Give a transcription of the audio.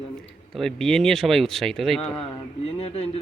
তবে বিয়ে নিয়ে সবাই উৎসাহিত, তাই তো? হ্যাঁ, বিয়ে নিয়ে একটা।